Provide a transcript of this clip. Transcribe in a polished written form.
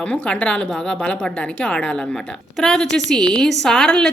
కండరాలు బాగా బలపడడానికి ఆడాలన్నమాట. తర్వాత వచ్చేసి సారల.